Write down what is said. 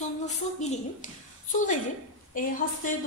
Nasıl bileyim? Sol elim hastaya